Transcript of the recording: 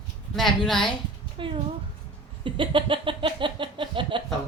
แหนบอยู่ไหน ไม่รู้ สอง